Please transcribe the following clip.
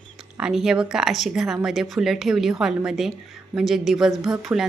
आणि हे बघा, अशी घरामध्ये फुलं ठेवली हॉलमध्ये, म्हणजे दिवसभर फुलां.